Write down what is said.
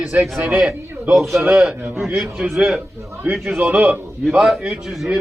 80'i, 90'ı, 300'ü, 310'u, var 320.